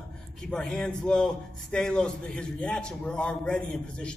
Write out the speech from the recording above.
Keep our hands low, stay low so that his reaction, we're already in position.